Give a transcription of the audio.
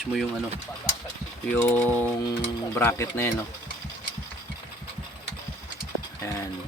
Mo yung ano, yung bracket na yan, no? Ayan.